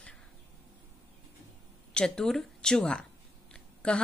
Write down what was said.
चतुर चूहा।